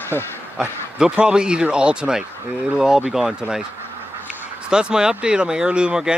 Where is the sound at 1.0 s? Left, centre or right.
Right.